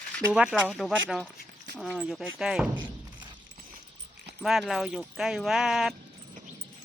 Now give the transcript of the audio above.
ดูวัดเราดูวัดเรา อยู่ใกล้ๆ บ้านเราอยู่ใกล้วัด